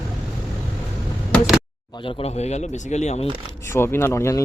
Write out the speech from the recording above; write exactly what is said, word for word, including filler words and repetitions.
বাজার করা হয়ে গেল। বেসিক্যালি আমি সয়াবিন আর অনিয়ন।